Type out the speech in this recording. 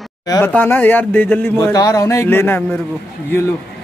बताना यार, दे जल्दी मोबाइल। बता रहा हूँ ना, एक लेना है मेरे को। ये लो।